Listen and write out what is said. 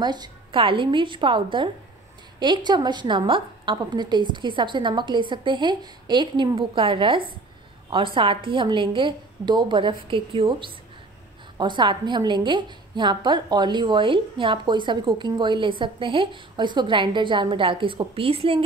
चम्मच काली मिर्च पाउडर, 1 चम्मच नमक, आप अपने टेस्ट के हिसाब से नमक ले सकते हैं, 1 नींबू का रस और साथ ही हम लेंगे 2 बर्फ़ के क्यूब्स और साथ में हम लेंगे यहाँ पर ऑलिव ऑयल, या आप कोई सा भी कुकिंग ऑयल ले सकते हैं और इसको ग्राइंडर जार में डाल के इसको पीस लेंगे।